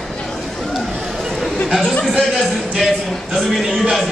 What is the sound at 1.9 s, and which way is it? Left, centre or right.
Speech, centre.